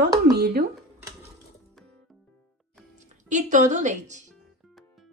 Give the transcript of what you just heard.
Todo o milho e todo o leite.